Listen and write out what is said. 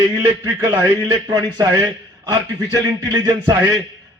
Electrical आहे, electronics आहे, artificial intelligence आहे.